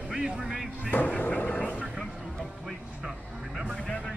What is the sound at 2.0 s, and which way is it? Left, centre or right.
Music, centre.